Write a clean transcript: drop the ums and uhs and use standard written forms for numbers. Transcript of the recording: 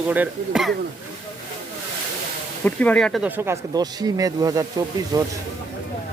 পঞ্চগড়ের ফুটকিবাড়ি হাটে দর্শক আজকে 10ই মে 2024 রোজ।